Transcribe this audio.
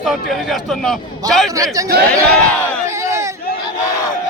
తెలియజేస్తున్నాం. జై భీమ్.